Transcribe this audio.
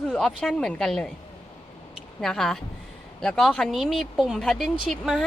คือออปชันเหมือนกันเลย นะคะ แล้วก็คันนี้มีปุ่ม paddle shift มา